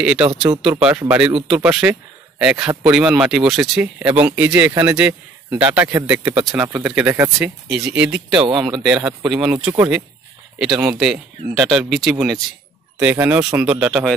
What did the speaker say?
এটা হচ্ছে উত্তর পাশ, বাড়ির উত্তর পাশে 1 হাত পরিমাণ মাটি বসেছি। এবং এই যে এখানে যে ডাটা ক্ষেত দেখতে পাচ্ছেন, আপনাদেরকে দেখাচ্ছি, এই যে এদিকটাও আমরা 1.5 হাত পরিমাণ উঁচু করে এটার মধ্যে ডাটার বিচি বুনেছি। তো এখানেও সুন্দর ডাটা হয়েছে।